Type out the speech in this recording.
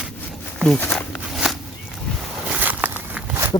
ดู